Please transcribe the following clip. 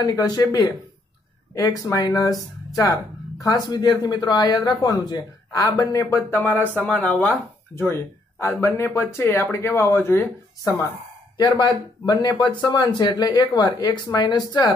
નીકળશે 2, x minus 4. ખાસ વિદ્યાર્થી મિત્રો, આ યાદ રાખવાનું છે. આ બંને પદ તમારા સમાન આવવા જોઈએ. આ બંને પદ છે એ આપણે કેવા આવવા જોઈએ? સમાન. ત્યારબાદ બંને પદ સમાન છે એટલે એકવાર એક્સ માઇનસ 4.